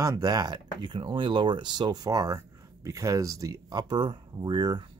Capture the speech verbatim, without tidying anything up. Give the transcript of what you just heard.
On that, you can only lower it so far because the upper rear